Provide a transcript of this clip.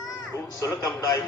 กุศลกรรมใด